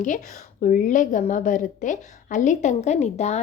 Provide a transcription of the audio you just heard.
ಒಳ್ಳೆ ಘಮ ಬರುತ್ತೆ. ಅಲ್ಲಿ ತನಕ ನಿಧಾನ.